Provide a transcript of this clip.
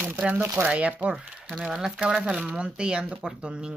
Siempre ando por allá se me van las cabras al monte y ando por donde.